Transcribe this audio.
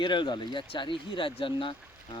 केरळ झालं, या चारही राज्यांना.